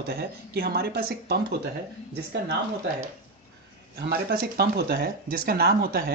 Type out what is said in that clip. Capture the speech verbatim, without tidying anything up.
होता है कि हमारे पास एक पंप होता है जिसका नाम होता है, हमारे पास एक पंप होता है जिसका नाम होता है।